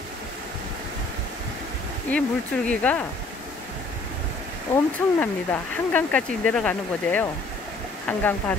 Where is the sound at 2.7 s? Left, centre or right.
Centre.